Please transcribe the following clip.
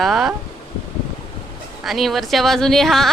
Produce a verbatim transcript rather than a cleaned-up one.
आणि वरच्या बाजूने हा.